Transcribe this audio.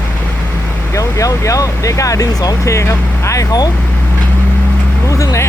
เดี๋ยวเดี๋ยวเดี๋ยวเดก้าดึง 2K ครับ อายเขา รู้ถึงไหน